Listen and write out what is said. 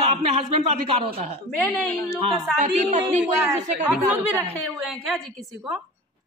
अपने हस्बैंड पर अधिकार होता है। मैंने इन लोग का शादी ही नहीं हुआ है। आप लोग भी रखे हुए हैं क्या जी किसी को?